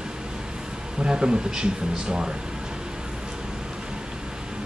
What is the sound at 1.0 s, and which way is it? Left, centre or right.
Speech, right.